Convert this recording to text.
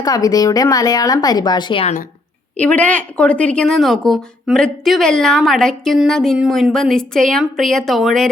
കവിതയുടെ മലയാളം പരിഭാഷയാണ്. ഇവിടെ കൊടുത്തിരിക്കുന്നത് നോക്കൂ. മൃത്യുവെല്ലാം അടയ്ക്കുന്നതിൻ മുൻപ് നിശ്ചയം പ്രിയ തോഴരെ.